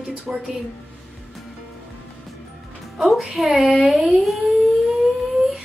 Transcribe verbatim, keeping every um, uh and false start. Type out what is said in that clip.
It's working. Okay.